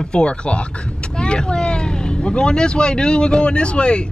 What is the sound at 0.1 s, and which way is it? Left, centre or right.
Speech, left.